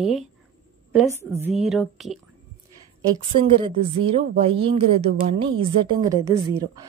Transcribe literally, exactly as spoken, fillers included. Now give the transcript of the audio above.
Plus zero K. எக்ஸுங்கிறது zero, ஒய்ங்கிறது ஒன்று, இசட்டுங்கிறது zero.